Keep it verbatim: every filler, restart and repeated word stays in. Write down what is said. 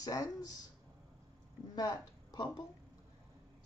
Sens, Matt Puempel.